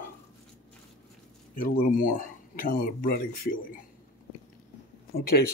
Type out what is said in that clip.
Get a little more kind of a breading feeling. Okay,